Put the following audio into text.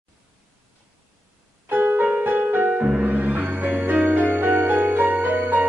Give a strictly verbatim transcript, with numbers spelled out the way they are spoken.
(no speech)